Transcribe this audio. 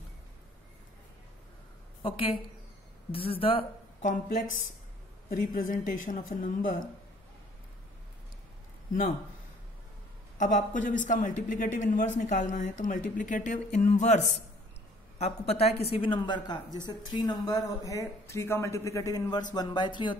Okay, this is the complex representation of a number. Now अब आपको जब इसका मल्टीप्लिकेटिव इनवर्स निकालना है तो मल्टीप्लिकेटिव इनवर्स आपको पता है किसी भी नंबर का, जैसे 3 नंबर है, 3 का मल्टीप्लिकेटिव इनवर्स 1/3 होता।